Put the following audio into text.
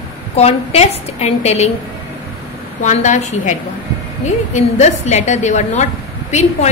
Contest and telling Wanda she had won. In this letter they were not pinpoint.